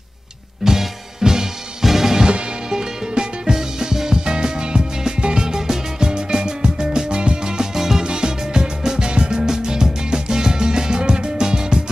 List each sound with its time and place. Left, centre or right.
0.7 s music: centre